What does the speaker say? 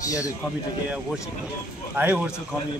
Here, coming to here, worship here. I also come.